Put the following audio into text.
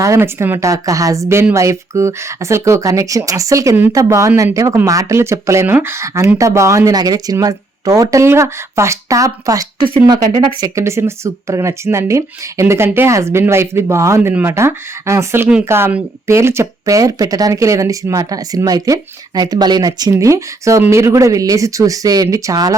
బాగా నచ్చింది అనమాట. ఒక హస్బెండ్ వైఫ్కు అసలు కనెక్షన్ అసలు ఎంత బాగుందంటే ఒక మాటలో చెప్పలేను, అంత బాగుంది. నాకైతే సినిమా టోటల్గా first half first cinema కంటే నాకు సెకండ్ సినిమా సూపర్గా నచ్చిందండి. ఎందుకంటే హస్బెండ్ వైఫ్ది బాగుంది అనమాట. అసలు ఇంకా పేరు పెట్టడానికి లేదండి సినిమా అయితే భలే నచ్చింది. సో మీరు కూడా వెళ్ళేసి చూసేయండి, చాలా.